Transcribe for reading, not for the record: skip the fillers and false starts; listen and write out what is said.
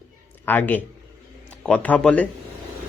আগে কথা বলে।